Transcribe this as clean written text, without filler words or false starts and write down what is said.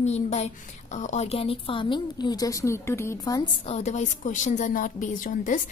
Mean by organic farming? You just need to read once, otherwise questions are not based on this.